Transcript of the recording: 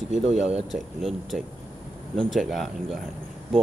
自己都有一隻兩隻，兩隻啊，應該係。